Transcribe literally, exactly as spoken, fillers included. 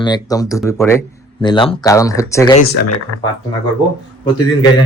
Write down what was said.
আমি একদম ধুতি পরে নিলাম, কারণ হচ্ছে গাইস আমি এখন প্রার্থনা করব প্রতিদিন গাইস।